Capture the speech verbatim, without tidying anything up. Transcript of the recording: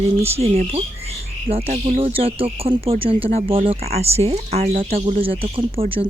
মিশিয়ে নেব। লতাগুলো যতক্ষণ পর্যন্ত না বলক আসে আর লতাগুলো যতক্ষণ পর্যন্ত।